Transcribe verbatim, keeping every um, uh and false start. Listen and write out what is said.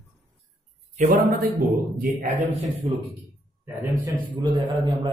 এবার আমরা দেখব যে অ্যাজাম্পশনসগুলো কি কি। অ্যাজাম্পশনসগুলো দেখার আগে আমরা।